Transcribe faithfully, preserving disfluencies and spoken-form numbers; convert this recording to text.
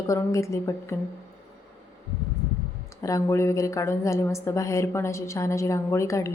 करून घेतली पटकन. रांगोळी वगैरे काढून झाली मस्त. बाहेर पण अशी छान अशी रांगोळी काढली.